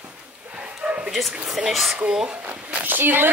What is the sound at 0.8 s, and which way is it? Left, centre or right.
Bow-wow, centre.